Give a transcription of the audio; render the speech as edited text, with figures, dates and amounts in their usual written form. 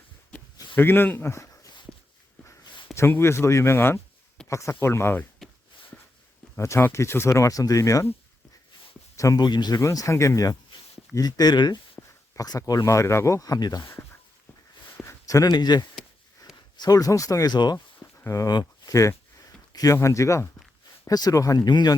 여기는 전국에서도 유명한 박사골 마을. 정확히 주소를 말씀드리면 전북 임실군 상계면 일대를 박사골 마을이라고 합니다. 저는 이제 서울 성수동에서 이렇게 귀향한 지가 햇수로 한 6년.